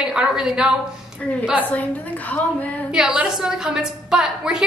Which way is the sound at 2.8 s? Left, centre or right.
Centre.